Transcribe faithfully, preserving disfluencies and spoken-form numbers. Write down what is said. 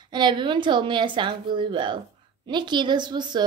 And everyone told me I sang really well. Nikki, this was so